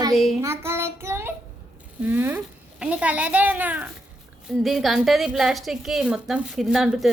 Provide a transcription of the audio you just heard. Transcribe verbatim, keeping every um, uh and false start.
అది. నా కలర్ ఎట్లుంది? ఉమ్. అన్ని కలరేనా? దీనికి అంటది, ప్లాస్టిక్కి మొత్తం కింద అంటుతుంది.